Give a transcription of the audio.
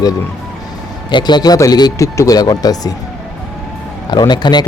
দিব। একলা একলা তো এলিগে একটু একটু করে করতেছি, আর অনেকখানি।